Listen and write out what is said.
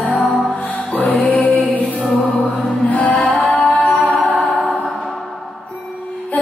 Wait for now.